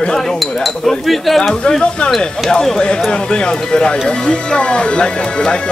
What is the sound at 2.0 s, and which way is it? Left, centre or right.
Speech, left.